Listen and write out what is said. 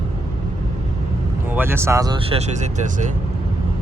মোবাইলের চার্জও শেষ হয়ে যেতেছে।